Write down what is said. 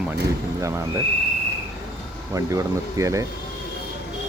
മണി വയ്ക്കുന്നത് കാണാണ്ട് വണ്ടി ഇവിടെ നിർത്തിയാലേ.